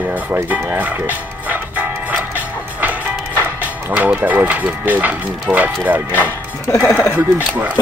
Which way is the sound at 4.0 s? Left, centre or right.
Centre.